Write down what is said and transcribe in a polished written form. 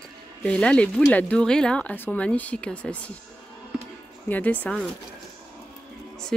Et là, les boules, la dorée, là, elles sont magnifiques, hein, celles-ci. Regardez ça, là. C'est